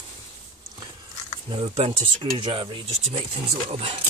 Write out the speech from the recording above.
Now we've bent a screwdriver here just to make things a little bit.